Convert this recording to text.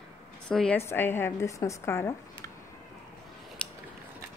So yes, I have this mascara.